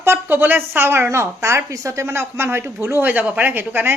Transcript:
ক'বলৈ চাওঁ আৰু ন, তাৰ পিছতে মানে অকণমান হয়তো ভুলো হৈ যাব পাৰে, সেইটো কাৰণে।